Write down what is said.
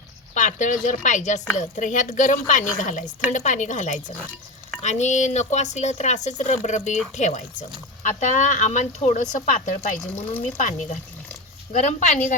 पातळ जर पाहिजे असलं तर ह्यात गरम पाणी घालायचं, थंड पाणी घालायचं नाही. आणि नको असलं तर असंच रबरबीत ठेवायचं. आता आम्हाला थोडंसं पातळ पाहिजे म्हणून मी पाणी घातलं, गरम पाणी.